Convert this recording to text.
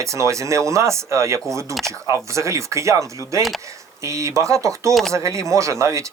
Мається на увазі не у нас, як у ведучих, а взагалі в киян, в людей. І багато хто взагалі може навіть.